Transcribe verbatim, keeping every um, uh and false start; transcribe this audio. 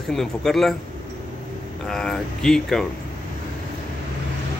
Déjenme enfocarla. Aquí, cabrón.